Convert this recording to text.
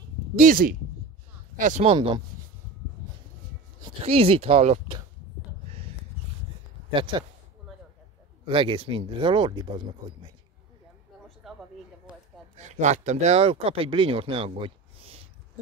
Gizi! Ezt mondom. Csak Izit hallott. Tetszett? Az egész mind. Ez a Lordi bazd meg, hogy megy. Igen, meg most az Ava végre volt kedve. Láttam, de kap egy blinyót, ne aggódj.